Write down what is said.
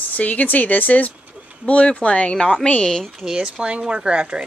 So you can see this is Blue playing, not me. He is playing Warcraft right